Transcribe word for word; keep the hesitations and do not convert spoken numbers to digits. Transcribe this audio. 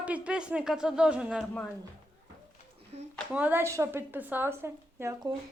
Підписника — це дуже нормально. Молодець, що підписався. Дякую.